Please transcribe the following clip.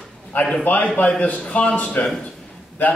I divide by this constant. That